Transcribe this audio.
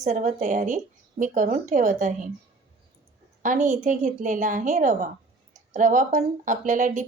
सर्व तयारी मी करून ठेवत आहे. आणि इथे घेतलेला आहे रवा. रवा पण आपल्याला डीप.